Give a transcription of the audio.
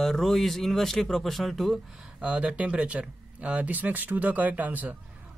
Rho is inversely proportional to the temperature. This makes 2 the correct answer.